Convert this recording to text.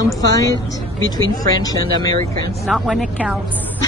Don't fight between French and Americans. Not when it counts.